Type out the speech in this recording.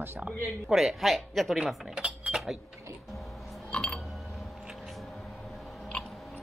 ました。これ、はい。じゃあ取りますね。はい。